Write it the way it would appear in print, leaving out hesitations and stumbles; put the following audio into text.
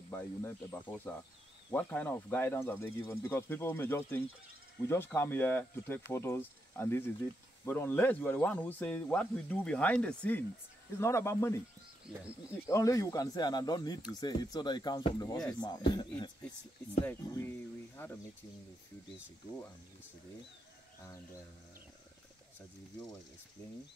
By UNEP EBAFOSA, what kind of guidance have they given? Because people may just think we just come here to take photos and this is it. But unless you are the one who says what we do behind the scenes, it's not about money. Yeah. Only you can say, and I don't need to say it so that it comes from the horse's mouth. It's like we had a meeting a few days ago and yesterday, and Sadivio was explaining.